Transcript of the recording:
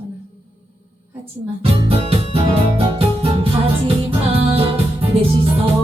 하지마 하지마 그대 시선.